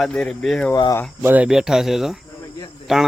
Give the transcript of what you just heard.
આદેરે બેહવા બધા બેઠા છે તો ટાણા.